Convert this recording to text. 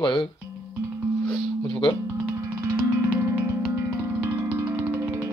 봐요. 한번 볼까요?